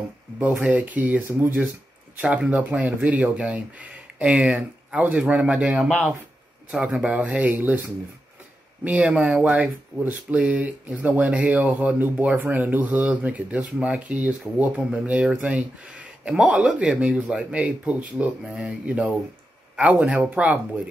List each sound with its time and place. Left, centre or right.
0.4 s speech: centre
8.8 s speech: centre